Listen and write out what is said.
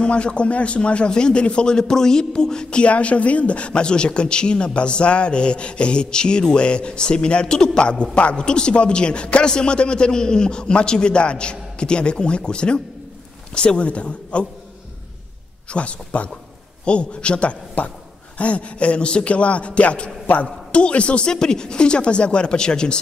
Não haja comércio, não haja venda. Ele falou, ele proíbo que haja venda. Mas hoje é cantina, bazar, é retiro, é seminário, tudo pago, pago, tudo se envolve dinheiro. Cada semana também ter uma atividade que tem a ver com um recurso, entendeu? Você vai inventar, oh, churrasco, pago. Ou jantar, pago. Não sei o que lá, teatro, pago. Eles são sempre. O que a gente vai fazer agora para tirar dinheiro?